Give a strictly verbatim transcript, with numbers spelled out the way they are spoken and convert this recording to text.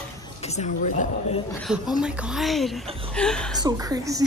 Because now we're the, oh my god. So crazy.